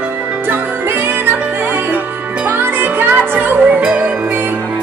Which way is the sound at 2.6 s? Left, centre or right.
Right.